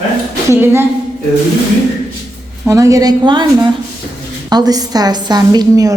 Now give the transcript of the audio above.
Kiline. Ona gerek var mı? Al istersen, bilmiyorum.